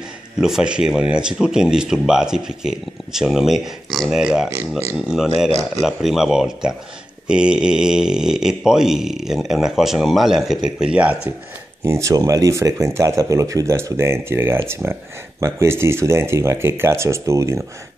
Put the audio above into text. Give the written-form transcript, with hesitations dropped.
Lo facevano innanzitutto indisturbati, perché secondo me non era la prima volta, e poi è una cosa normale anche per quegli altri, insomma, lì frequentata per lo più da studenti, ragazzi, ma questi studenti, ma che cazzo studiano?